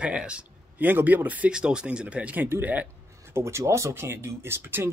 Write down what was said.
Past. You ain't gonna be able to fix those things in the past. You can't do that. But what you also can't do is pretend.